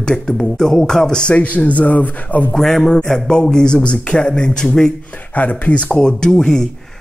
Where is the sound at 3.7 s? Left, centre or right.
Left.